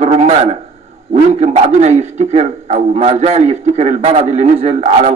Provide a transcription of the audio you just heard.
الرمانة. ويمكن بعضنا يفتكر أو ما زال يفتكر البرد اللي نزل على.